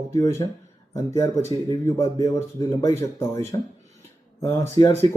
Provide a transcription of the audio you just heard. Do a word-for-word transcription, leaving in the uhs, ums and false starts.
આવતી હોય છે અને ત્યાર પછી રિવ્યૂ બાદ બે વર્ષ સુધી લંબાઈ શકતા હોય છે. સીઆરસી.